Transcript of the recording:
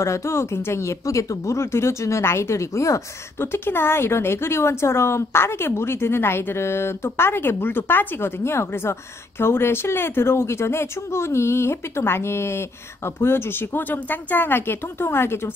더라도 굉장히 예쁘게 또 물을 들여주는 아이들이고요. 또 특히나 이런 에그리원처럼 빠르게 물이 드는 아이들은 또 빠르게 물도 빠지거든요. 그래서 겨울에 실내에 들어오기 전에 충분히 햇빛도 많이 보여주시고 좀 짱짱하게 통통하게 좀